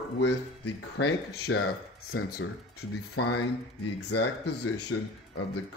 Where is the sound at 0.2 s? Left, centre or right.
Left.